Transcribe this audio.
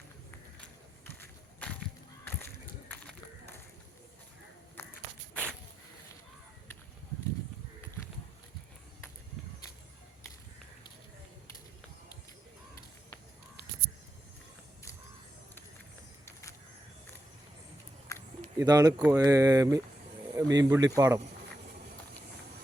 ഇതാണ് മീൻപുള്ളിപ്പാടം.